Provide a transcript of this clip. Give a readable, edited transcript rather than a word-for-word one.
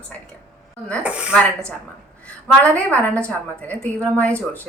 സംസാരിക്കാം. ഒന്ന്, വരണ്ട ചർമ്മം. വളരെ വരണ്ട ചർമ്മത്തിന് തീവ്രമായ ചൊറിച്ചിൽ.